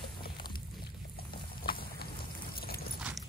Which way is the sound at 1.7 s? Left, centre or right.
Left.